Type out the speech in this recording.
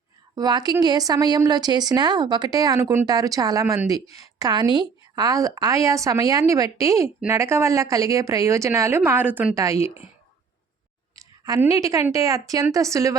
Walking ఏ సమయంలో చేసినా ఒకటే అనుకుంటారు చాలామంది. కానీ ఆయా సమయాన్ని బట్టి నడక వల్ల కలిగే ప్రయోజనాలు మారుతుంటాయి. అన్నిటికంటే అత్యంత సులువు.